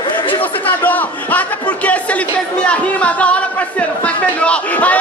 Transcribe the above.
De você tá dó, até porque se ele fez minha rima, da hora, parceiro, faz melhor. Aê!